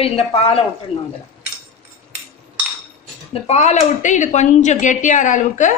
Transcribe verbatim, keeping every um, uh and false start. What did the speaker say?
இந்த பாலை விட்டுடணும். இதில் இந்த பாலை விட்டு இது கொஞ்சம் கெட்டியாகிற அளவுக்கு.